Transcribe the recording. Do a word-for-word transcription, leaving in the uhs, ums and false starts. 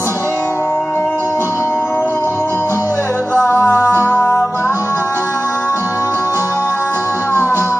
Sing with all my